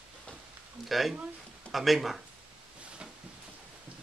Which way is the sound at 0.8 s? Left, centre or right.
Centre.